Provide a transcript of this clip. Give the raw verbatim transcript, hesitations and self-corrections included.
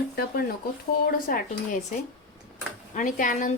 घट्ट पण नको, थोडंसं आटून घ्यायचं आहे. आणि त्यानंतर.